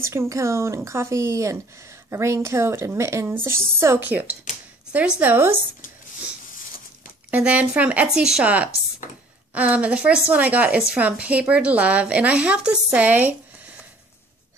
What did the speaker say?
Cream cone and coffee and a raincoat and mittens. They're so cute. So there's those. And then from Etsy shops, the first one I got is from Papered Love, and I have to say,